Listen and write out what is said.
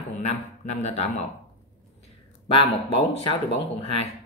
Còn 5, 5 ta trả 1. 3 1 4, 6 trừ 4 còn 2.